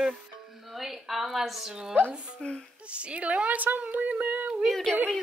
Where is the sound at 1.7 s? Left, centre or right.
Centre.